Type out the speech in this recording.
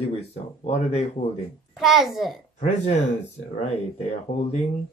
가지고 있어? What are they holding? Present. Presents, right? They are holding.